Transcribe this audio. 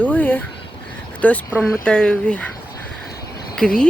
Хтось Прометеєві квіти.